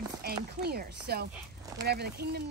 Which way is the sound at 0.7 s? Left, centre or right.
Right.